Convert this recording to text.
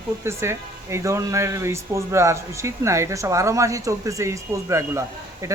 করতেছে এই ধরনের স্পোর্টস ব্রা। শীত না, এটা সব 12 মাসই চলতেছে এই স্পোর্টস ব্রাগুলা। এটা।